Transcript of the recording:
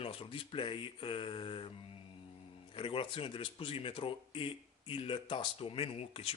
Nostro display, regolazione dell'esposimetro e il tasto menu che ci